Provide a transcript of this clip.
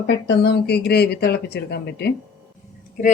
പെട്ടെന്ന് നമുക്ക് ഈ ഗ്രേവി തിളപ്പിച്ചെടുക്കാൻ പറ്റും.